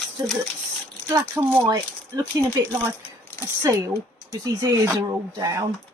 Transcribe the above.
So that's black and white, looking a bit like a seal because his ears are all down.